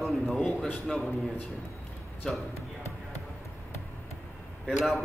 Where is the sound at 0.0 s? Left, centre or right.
Centre.